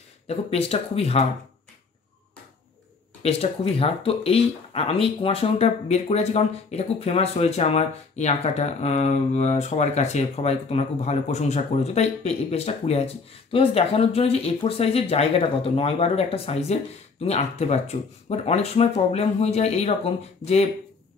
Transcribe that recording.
দেখো পেজটা খুবই হার্ড, পেজটা খুবই হার্ড। তো এই আমি কুমার শানুটা বের করে আছি কারণ এটা খুব ফেমাস হয়েছে আমার এই আঁকাটা সবার কাছে, সবাই তোমরা খুব ভালো প্রশংসা করেছো, তাই এই পেজটা খুলে আছি। তো জাস্ট দেখানোর জন্য যে A4 সাইজের জায়গাটা কত, 9-12-র একটা সাইজের তুমি আঁকতে পারছো। বাট অনেক সময় প্রবলেম হয়ে যায় এই রকম যে